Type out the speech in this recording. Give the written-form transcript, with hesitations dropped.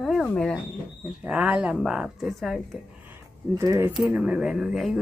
Ellos me regalan, va, usted sabe que entre vecinos me ven, de ahí.